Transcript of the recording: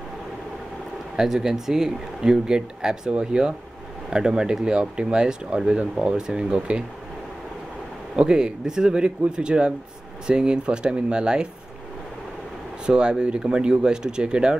As you can see, you get apps over here, automatically optimized, always on power saving. Okay, this is a very cool feature I'm seeing in first time in my life, so I will recommend you guys to check it out.